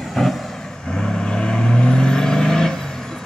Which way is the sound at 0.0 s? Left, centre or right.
Centre.